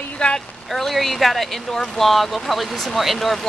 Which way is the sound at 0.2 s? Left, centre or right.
Left.